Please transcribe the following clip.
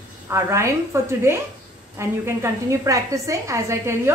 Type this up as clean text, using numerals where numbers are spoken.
Our rhyme for today, and you can continue practicing as I tell you.